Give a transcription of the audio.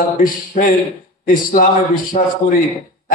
বিশ্বের ইসলামে বিশ্বাস করি।